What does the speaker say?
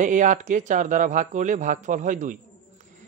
এই 8কে 4 দ্বারা ভাগ করলে ভাগফল হয় 2।